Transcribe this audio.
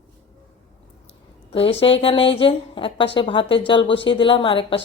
তো এসে এখানে এই যে এক পাশে ভাতের জল বসিয়ে দিলাম, আর এক পাশে।